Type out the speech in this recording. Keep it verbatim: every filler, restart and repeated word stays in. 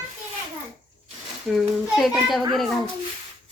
हम्म, स्वेटरच्या वगैरे घाल.